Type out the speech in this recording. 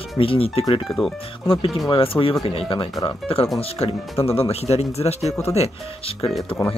右に行ってくれるけど、このペンキの場合はそういうわけにはいかないから、だからこのしっかり、だんだんだんだん左にずらしていくことで、しっかり、この辺。